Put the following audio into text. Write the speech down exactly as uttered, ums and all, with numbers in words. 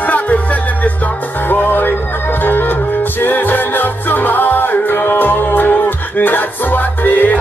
Stop it, tell them this stuff, boy. Children of tomorrow, that's what they.